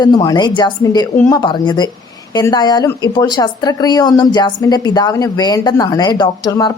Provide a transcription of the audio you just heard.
എന്നുമാണ് ജാസ്മിന്റെ ഉമ്മ പറഞ്ഞത്. എന്തായാലും ഇപ്പോൾ ശസ്ത്രക്രിയ ഒന്നും ജാസ്മിന്റെ പിതാവിന് വേണ്ടെന്നാണ് ഡോക്ടർമാർ.